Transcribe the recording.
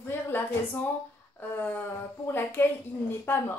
La raison pour laquelle il n'est pas mort.